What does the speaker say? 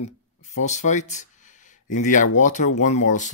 Phosphate. In DI water, 1 molar.